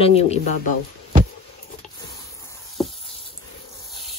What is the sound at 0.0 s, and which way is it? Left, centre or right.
Speech, centre.